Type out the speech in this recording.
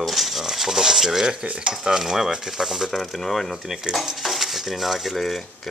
Por lo que se ve es que está nueva, es que está completamente nueva y no tiene nada que le